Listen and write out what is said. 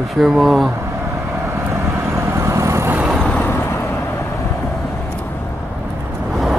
Siema.